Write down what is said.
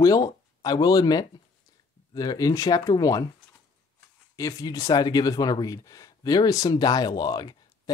I will admit, there in chapter 1, if you decide to give this one a read, there is some dialogue.